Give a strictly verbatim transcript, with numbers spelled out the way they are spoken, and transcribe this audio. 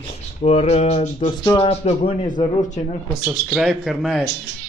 और दोस्तों, आप लोगों ने ज़रूर चैनल को सब्सक्राइब करना है।